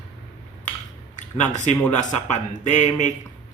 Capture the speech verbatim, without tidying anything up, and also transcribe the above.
Nagsimula sa pandemic.